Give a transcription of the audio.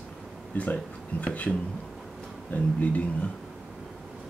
It's like infection and bleeding.